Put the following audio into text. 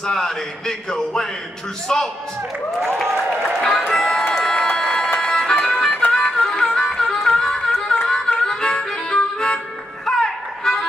Society, Nico Wayne Toussaint.